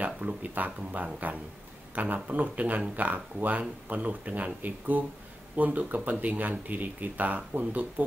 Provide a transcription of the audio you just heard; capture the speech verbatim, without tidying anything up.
Perlu kita kembangkan, karena penuh dengan keakuan, penuh dengan ego untuk kepentingan diri kita, untuk.